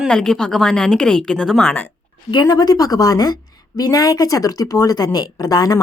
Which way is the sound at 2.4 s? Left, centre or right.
Left.